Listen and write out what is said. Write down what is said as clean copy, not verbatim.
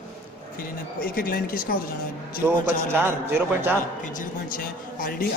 फिर इन्हें एक एक लाइन किसका होता जाना? 2 5 4 0.4। फिर 0.6 आरडी।